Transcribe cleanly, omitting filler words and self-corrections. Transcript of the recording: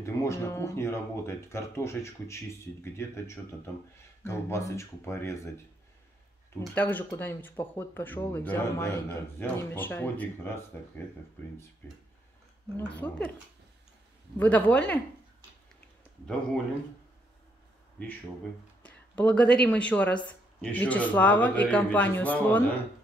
Ты можешь на кухне работать, картошечку чистить, где-то что-то там, колбасочку порезать. Тут. Также куда-нибудь в поход пошел и взял маленький. Да, взял в походик, раз так это, в принципе. Ну, супер. Вы довольны? Доволен. Еще бы. Благодарим еще раз Вячеслава и компанию «Слон». Да?